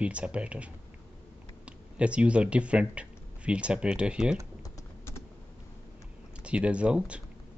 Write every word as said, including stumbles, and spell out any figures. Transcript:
Field separator. Let's use a different field separator here. See the result.